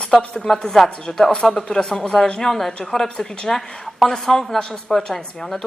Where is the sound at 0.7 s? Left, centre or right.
Centre.